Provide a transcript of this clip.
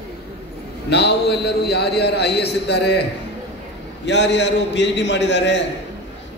ನಾವು ಎಲ್ಲರೂ ಯಾರ್ಯಾರು IAS ಇದ್ದಾರೆ, ಯಾರ್ಯಾರು PhD ಮಾಡಿದ್ದಾರೆ.